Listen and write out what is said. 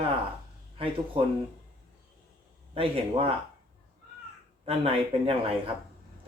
ให้ทุกคน ได้เห็นว่า ด้านในเป็นยังไงครับ